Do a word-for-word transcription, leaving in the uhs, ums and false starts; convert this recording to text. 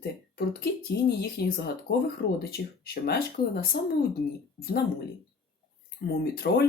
Прудкі тіні їхніх загадкових родичів, що мешкали на самому дні, в намулі. Мумі-троль.